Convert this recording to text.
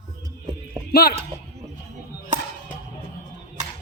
মার।